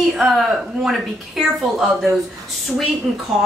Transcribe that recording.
Want to be careful of those sweetened coffee.